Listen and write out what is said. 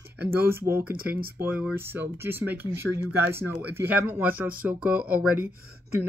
And those will contain spoilers, so just making sure you guys know, if you haven't watched Ahsoka already, do